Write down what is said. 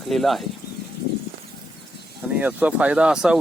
टाकलेला आहे. आणि याचा फायदा असा.